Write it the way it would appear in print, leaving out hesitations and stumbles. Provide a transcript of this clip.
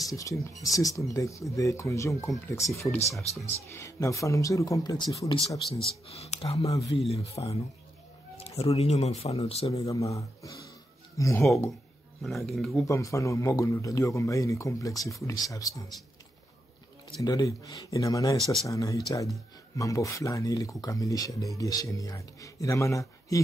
System they consume complex food substance. Na mfano mzuri complex food substance kama vile mfano, rudi nyuma, mfano tuseme kama muhogo. Maana ningekupa mfano wa muhogo ndio utajua kwamba hii ni complex food substance. Si ndio? Ina maana sasa anahitaji mambo fulani ili kukamilisha digestion yake. Ina maana hii.